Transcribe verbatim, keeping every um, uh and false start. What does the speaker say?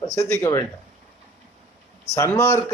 சிந்திக்க வேண்டும். சன்மார்க்க.